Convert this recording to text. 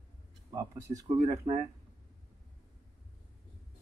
वापस इसको भी रखना है।